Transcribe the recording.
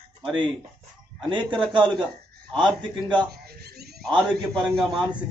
మరి అనేక రకాలుగా ఆర్థికంగా, ఆరోగ్యపరంగా, మానసిక.